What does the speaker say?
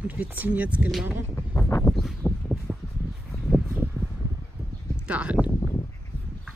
Und wir ziehen jetzt genau dahin.